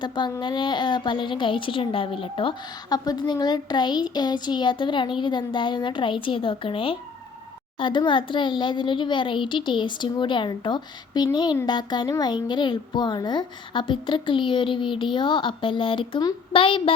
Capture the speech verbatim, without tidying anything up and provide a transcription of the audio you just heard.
അപ്പോൾ അങ്ങനെ പലരും കഴിച്ചിട്ടുണ്ടാവില്ല കേട്ടോ. അപ്പോൾ ഇത് നിങ്ങൾ ട്രൈ ചെയ്യാത്തവരാണെങ്കിൽ ഇതെന്തായാലും ഒന്ന് ട്രൈ ചെയ്ത് നോക്കണേ. അതുമാത്രമല്ല, ഇതിനൊരു വെറൈറ്റി ടേസ്റ്റും കൂടിയാണ് കേട്ടോ. പിന്നെ ഉണ്ടാക്കാനും ഭയങ്കര എളുപ്പമാണ്. അപ്പോൾ ഇത്ര ക്ലിയർ വീഡിയോ. അപ്പോൾ എല്ലാവർക്കും ബൈ ബൈ.